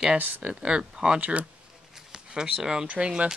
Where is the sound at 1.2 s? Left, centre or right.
Right.